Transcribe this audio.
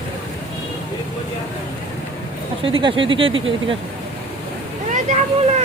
আসো এদিকে, আসো এদিকে, এদিকে, এদিকে আসো। যাবো না।